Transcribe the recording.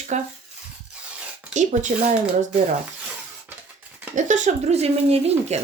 І починаємо роздирати. Не то, щоб, друзі, мені ліньки.